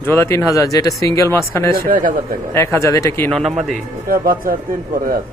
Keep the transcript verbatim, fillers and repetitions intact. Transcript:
জোড়া তিন হাজার। যেটা সিঙ্গেল মাঝখানে এক হাজার টাকা। এক হাজার। এটা কি নর না মাদি? এটা বাচ্চা তিন পরে আছে।